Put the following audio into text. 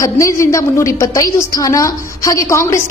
15ರಿಂದ 325 ಸ್ಥಾನ, ಹಾಗೆ ಕಾಂಗ್ರೆಸ್.